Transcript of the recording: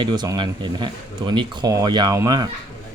ดูสองอันเห็นไหมฮะ ตัวนี้คอยาวมาก